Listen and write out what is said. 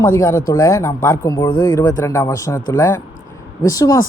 அதிகாரத்தில் நாம் பார்க்கும்பொழுது 22ஆம் வசனத்தில் விசுவாச.